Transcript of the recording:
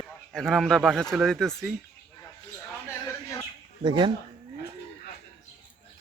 এখন আমরা বাসা চলে যেতেছি। দেখেন।